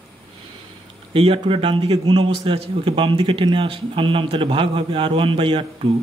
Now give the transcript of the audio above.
এই আর টুটা ডান দিকে গুণ অবস্থায় আছে, ওকে বাম দিকে টেনে আনলাম, তাহলে ভাগ হবে R1 by R2।